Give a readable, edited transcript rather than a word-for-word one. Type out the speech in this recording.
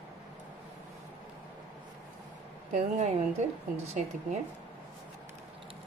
பெருங்காயம் வந்து கொஞ்சம் சேர்த்துக்குங்க.